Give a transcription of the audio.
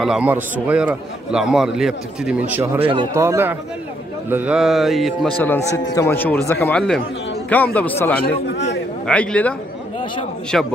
الاعمار الصغيرة، الاعمار اللي هي بتبتدي من شهرين وطالع لغاية مثلا 6 8 شهور. ازيك يا معلم؟ كام ده بالصلاة على النبي؟ عجل ده؟ لا شب. شاب.